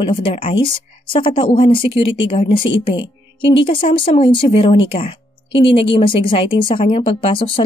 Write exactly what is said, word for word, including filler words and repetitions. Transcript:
Of their eyes sa katauhan ng security guard na si Ipe. Hindi kasama sa mga yun si Veronica. Hindi naging mas exciting sa kanyang pagpasok sa